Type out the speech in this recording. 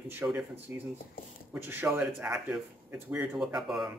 Can show different seasons, which will show that it's active. It's weird to look up a